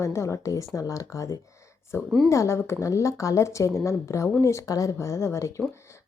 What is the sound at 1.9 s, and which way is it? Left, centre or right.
Speech, left.